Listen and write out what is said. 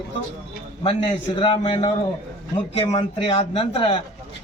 ಮೊನ್ನೆ ಸಿದ್ದರಾಮಯ್ಯನವರು ಮುಖ್ಯಮಂತ್ರಿ ಆದ ನಂತರ.